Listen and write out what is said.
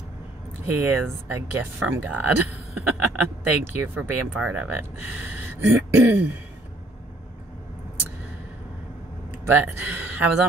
He is a gift from God. Thank you for being part of it. But I was on